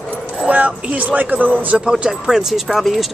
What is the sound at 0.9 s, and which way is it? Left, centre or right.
Speech, right.